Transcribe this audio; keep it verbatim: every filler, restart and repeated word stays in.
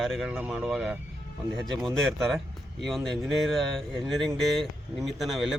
ಕಾರ್ಯಗಳನ್ನ ಮಾಡುವಾಗ ಒಂದು ಹೆಜ್ಜೆ ಮುಂದೆ ಇರ್ತಾರೆ. ಈ ಒಂದು engineer engineering day ನಿಮಿತ್ತ ನಾವೆಲ್ಲೇ.